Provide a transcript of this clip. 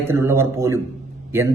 ുള്ളവർ പോലും.